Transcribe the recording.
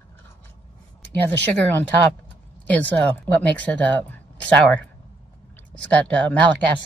Yeah, the sugar on top is what makes it sour. It's got malic acid.